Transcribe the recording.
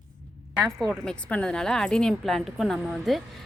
சாஃப் powder mix பண்ணதுனால adenium பிளான்ட்டுக்கும் நம்ம வந்து